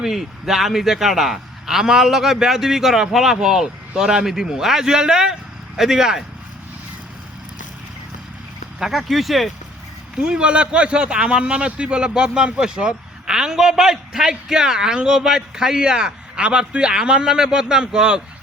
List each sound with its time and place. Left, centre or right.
0.0 s a man's voice: centre
8.8 s speech: centre
10.2 s a man's voice: centre